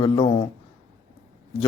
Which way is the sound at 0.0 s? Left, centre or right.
Left.